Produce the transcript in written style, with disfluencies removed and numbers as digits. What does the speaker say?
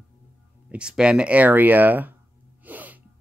Expand the area.